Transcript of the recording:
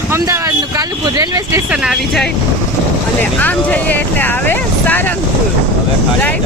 અમદાવાદનું Kalupur railway station આવી જાય અને આમ જઈએ એટલે આવે સારંગપુર. હવે. રાઈટ.